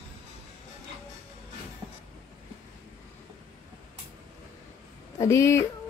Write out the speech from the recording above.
Tadi.